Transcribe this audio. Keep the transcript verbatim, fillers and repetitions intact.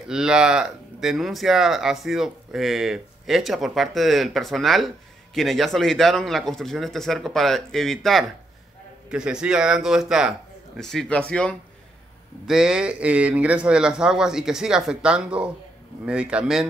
La denuncia ha sido eh, hecha por parte del personal, quienes ya solicitaron la construcción de este cerco para evitar que se siga dando esta situación del de, eh, ingreso de las aguas y que siga afectando medicamentos.